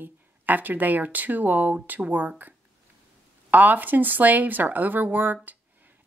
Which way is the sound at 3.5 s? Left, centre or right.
Right.